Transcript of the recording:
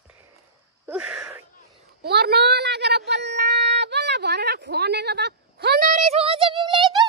मर्न लागेर बल्ल बल्ल भनेर खनेको त खन्दो रहेछ अझ बिउले त।